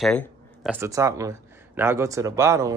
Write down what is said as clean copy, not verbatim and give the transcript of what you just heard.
Okay, that's the top one. Now I go to the bottom one.